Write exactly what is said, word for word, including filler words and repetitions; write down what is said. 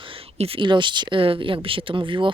i w ilość, jakby się to mówiło,